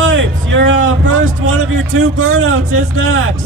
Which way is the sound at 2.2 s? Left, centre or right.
Right.